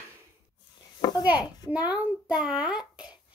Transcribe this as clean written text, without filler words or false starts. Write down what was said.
Okay, now I'm back.